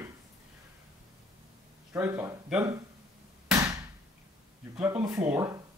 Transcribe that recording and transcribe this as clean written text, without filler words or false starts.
Straight line. Then you clap on the floor.